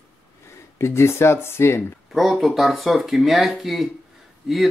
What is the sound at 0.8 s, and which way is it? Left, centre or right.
Speech, left.